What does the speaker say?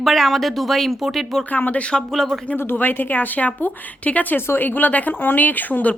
একবারে আমাদের Dubai imported বোরখা, আমাদের সবগুলো বোরখা কিন্তু দুবাই থেকে আসে আপু, ঠিক আছে? সো এগুলো দেখেন অনেক সুন্দর।